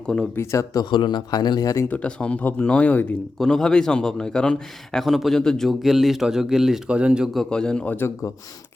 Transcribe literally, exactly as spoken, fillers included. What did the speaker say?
কোনো বিচার তো হলো না। ফাইনাল হিয়ারিং তো এটা সম্ভব নয় ওই দিন, কোনোভাবেই সম্ভব নয়। কারণ এখনও পর্যন্ত যোগ্যের লিস্ট, অযোগ্যের লিস্ট, কজন যোগ্য কজন অযোগ্য।